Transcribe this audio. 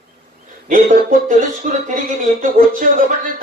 నీ తప్పు తెలుసుకుని తిరిగి నీ ఇంటికి వచ్చావు కాబట్టి.